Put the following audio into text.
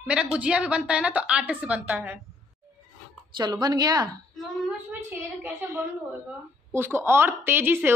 मेरा गुजिया भी बनता है ना तो आटे से बनता है। चलो बन गया। मम्मा इसमें छेद कैसे बंद होएगा? उसको और तेजी से।